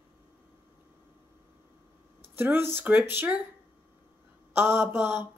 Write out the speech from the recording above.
Through scripture, Abba,